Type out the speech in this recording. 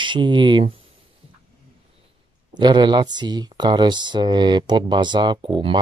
Și relații care se pot baza cu